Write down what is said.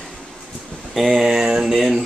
And then